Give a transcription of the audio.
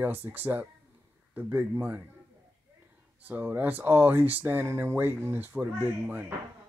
Else except the big money. So that's all he's standing and waiting is for the big money.